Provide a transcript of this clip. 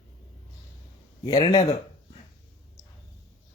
ಎರಡನೇದು.